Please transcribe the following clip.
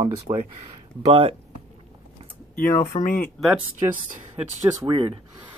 On display. But, you know, for me, it's just weird.